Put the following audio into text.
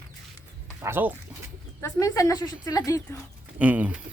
Pasok. Tapos minsan nasushoot sila dito.